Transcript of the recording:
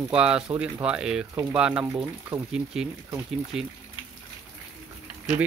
Qua số điện thoại 0354 099 099. Quý vị.